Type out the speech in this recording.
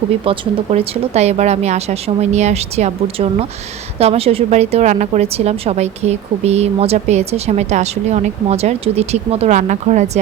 খুবই পছন্দ করেছিল, তাই এবার আমি আসার সময় নিয়ে আসছি আব্বুর জন্য। তো আমার শ্বশুরবাড়িতেও রান্না করেছিলাম, সবাই খেয়ে খুবই মজা পেয়েছে। সেমাইটা আসলে অনেক মজার যদি ঠিকমতো রান্না করা যায়।